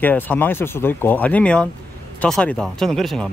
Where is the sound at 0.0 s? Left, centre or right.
Centre.